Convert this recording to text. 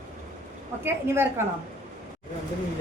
Okay, ഇനി വേറെ കാണാം.